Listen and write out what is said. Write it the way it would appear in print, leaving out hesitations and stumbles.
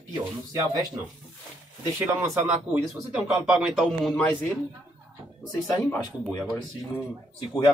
Pior, não se aveste não. Deixei ele amansar na corrida. Se você tem um cavalo para aguentar o mundo mais ele, você sai embaixo com o boi. Agora se não se correr.